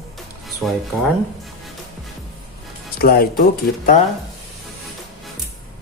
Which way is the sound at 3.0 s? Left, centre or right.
Left.